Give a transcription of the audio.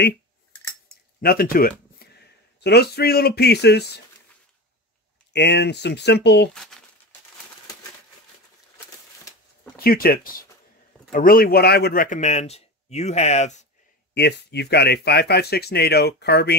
Nothing to it. So those three little pieces and some simple Q-tips are really what I would recommend you have if you've got a 5.56 NATO carbine.